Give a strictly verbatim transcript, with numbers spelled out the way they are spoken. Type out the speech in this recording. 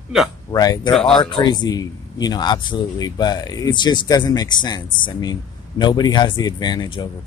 No. Right? There are No, not at all. crazy, you know, absolutely, but it just doesn't make sense. I mean, nobody has the advantage over